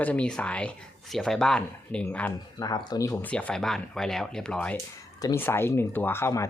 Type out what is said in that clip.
ก็จะมีสายเสียบไฟบ้าน 1 อันนะครับ ตัวนี้ผมเสียบไฟบ้านไว้แล้วเรียบร้อย จะมีสายอีกหนึ่งตัวเข้ามา